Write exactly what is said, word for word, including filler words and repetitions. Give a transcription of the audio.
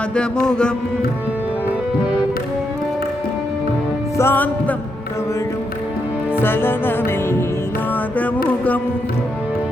முகம், சாந்தம் தவழும் சலனமில்லாத முகம்.